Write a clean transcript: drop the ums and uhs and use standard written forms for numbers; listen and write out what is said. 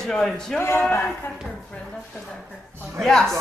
Joy, Do you have joy. vodka for Brenda for her? Yes.